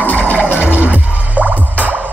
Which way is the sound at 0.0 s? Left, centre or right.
Left.